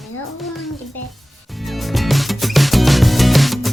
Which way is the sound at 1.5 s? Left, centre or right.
Centre.